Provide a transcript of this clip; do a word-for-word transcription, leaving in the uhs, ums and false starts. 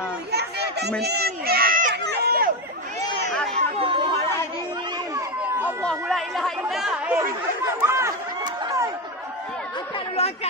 Men Astagfirullahaladzim. Allahu la ilaha illa. Angkat dulu, angkat.